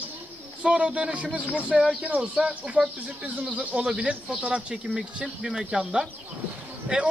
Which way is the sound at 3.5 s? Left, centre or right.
Right.